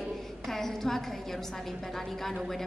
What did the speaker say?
ከእህቷ ከኢየሩሳሌም በላኔ ጋር ነው ወደ